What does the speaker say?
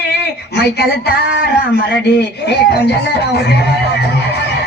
Michael தாரா மரடி, ஏ கொஞ்ச நேரம்.